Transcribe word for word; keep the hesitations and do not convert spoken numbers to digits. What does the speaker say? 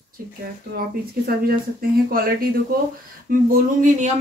ठीक है, तो आप इसके साथ भी जा सकते हैं। क्वालिटी देखो, मैं बोलूँगी नहीं।